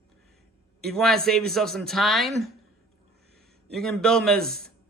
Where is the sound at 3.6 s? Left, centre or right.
Centre.